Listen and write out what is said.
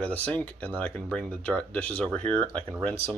Of the sink, and then I can bring the dishes over here. I can rinse them.